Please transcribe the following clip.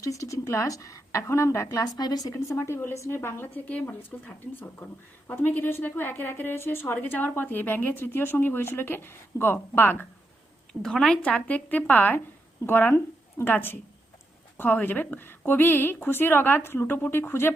Teaching class. এখন আমরা class 5-এর second summative লেসনের Bangla থেকে model school 13 solve করবো। প্রথমে কি রয়েছে দেখো, একের একে রয়েছে স্বর্গে যাওয়ার পথে ব্যাঙের তৃতীয় সঙ্গী হয়েছিল কে? গ, বাঘ। ধনাই চাঁদ দেখতে পায় গরান গাছে, খ হয়ে যাবে। কবি খুশির অগাধ লুটোপুটি খুঁজে।